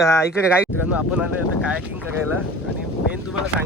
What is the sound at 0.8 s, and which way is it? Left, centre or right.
Speech, centre.